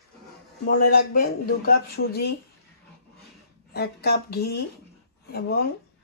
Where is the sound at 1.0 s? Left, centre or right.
Left.